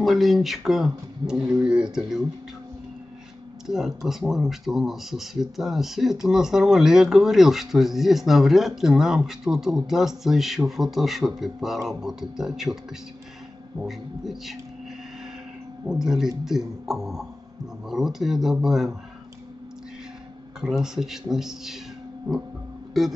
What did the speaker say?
Маленечко. Люди это любят. Так, посмотрим, что у нас со светами. Свет у нас нормальный. Я говорил, что здесь навряд ли нам что-то удастся еще в фотошопе поработать. Да, четкость. Может быть, удалить дымку. Наоборот, ее добавим. Красочность. Ну, это